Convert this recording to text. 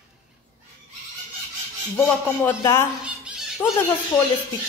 Vou acomodar todas as folhas pequenas.